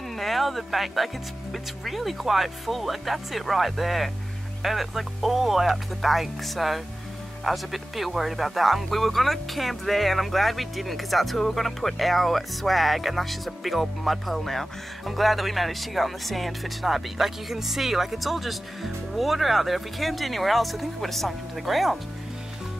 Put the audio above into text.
Now the bank, like it's really quite full, like that's it right there, and it's like all the way up to the bank, so I was a bit worried about that. We were gonna camp there, and I'm glad we didn't, because that's where we were gonna put our swag, and that's just a big old mud puddle now. I'm glad that we managed to get on the sand for tonight, but like you can see, like it's all just water out there. If we camped anywhere else, I think we would have sunk into the ground.